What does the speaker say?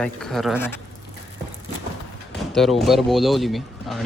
काय खरं नाही. तर उबर बोलवली मी आणि.